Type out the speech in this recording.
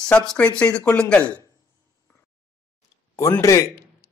Subscribe செய்து கொள்ளுங்கள். 1.